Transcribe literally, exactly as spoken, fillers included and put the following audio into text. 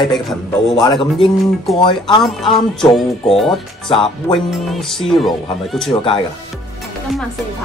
嘅頻道嘅話咧，咁應該啱啱做嗰集 Wing Zero 係咪都出咗街㗎啦？今日先。